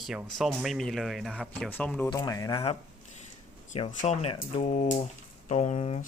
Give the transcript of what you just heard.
ขียวส้มไม่มีเลยนะครับ เขียวส้มดูตรงไหนนะครับ เขียวส้มเนี่ยดูตรง